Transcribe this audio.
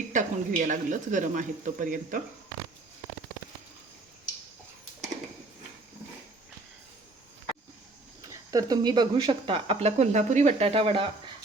टाकून घेऊया लागलंच, गरम आहेत तोपर्यंत. तर तुम्ही बघू शकता आपला कोल्हापुरी बटाटा वडा.